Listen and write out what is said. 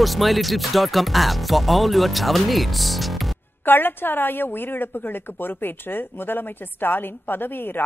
SmileyTrips.com app for all your travel needs. கள்ளச்சாராய உயிரிழப்புகளுக்கு பொறுப்பேற்று முதலமைச்சர் ஸ்டாலின் பதவியை.